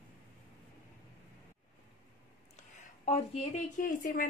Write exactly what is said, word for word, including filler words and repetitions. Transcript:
और ये देखिए, इसे मैंने।